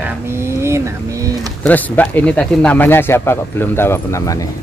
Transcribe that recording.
Amin, amin. Terus Mbak ini tadi namanya siapa kok belum tahu aku namanya?